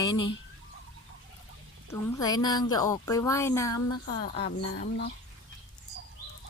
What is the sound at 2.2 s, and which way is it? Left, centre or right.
Speech, centre.